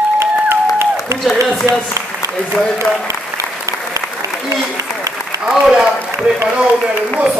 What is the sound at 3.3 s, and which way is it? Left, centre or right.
Applause, right.